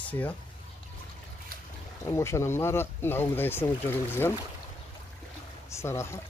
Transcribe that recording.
Sya. Amucan-a marra nɛum dayes, ǧa d ameẓyan. Ṣṣaraḥa.